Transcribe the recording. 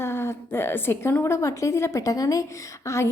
Second కూడా పట్టలేదు, ఇలా పెట్టగానే ఆగి.